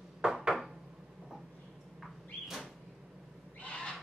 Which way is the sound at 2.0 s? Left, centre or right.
Centre.